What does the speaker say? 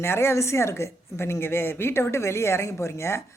நிறையா விஷயம் இருக்குது. இப்போ நீங்கள் வீட்டை விட்டு வெளியே இறங்கி போகிறீங்க.